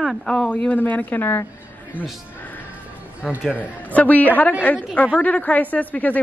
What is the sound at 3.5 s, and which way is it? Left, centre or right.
A woman's voice, left.